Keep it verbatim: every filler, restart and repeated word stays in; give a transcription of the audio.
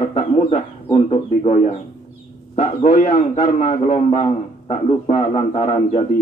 Tak mudah untuk digoyang. Tak goyang karena gelombang, tak lupa lantaran jadi.